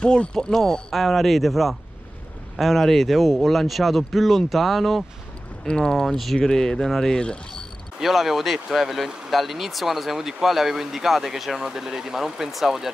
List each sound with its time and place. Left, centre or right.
0.0 s speech: centre
5.7 s speech: centre
8.0 s speech: centre